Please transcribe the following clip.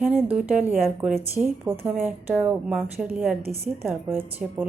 এখানে দুইটা লেয়ার করেছি। প্রথমে একটা মাংসের লেয়ার দিছি, তারপর হচ্ছে।